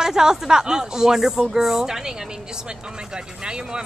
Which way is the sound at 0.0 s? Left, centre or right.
Centre.